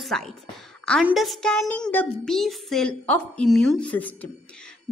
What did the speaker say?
Understanding the B cell of immune system.